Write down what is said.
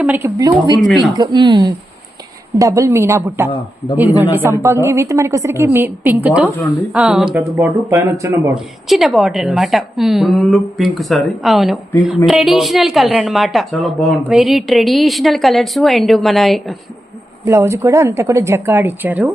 మనకి blue with pink, double Meena బుట్ట. ఇదిగోండి, సంపంగి విత్ మనకి వచ్చరికి పింక్ తో. చూడండి, కింద పెద్ద బార్డర్, పైన చిన్న బార్డర్. చిన్న బార్డర్ అన్నమాట. Full pink sorry. Pink. Traditional colour అన్నమాట. చాలా బాగుంటుంది. Very traditional colours. And మన బ్లౌజ్ కూడా అంతా కూడా జకాడ్ ఇచ్చారు.